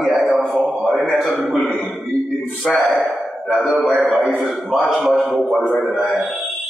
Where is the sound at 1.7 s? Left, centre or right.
Centre.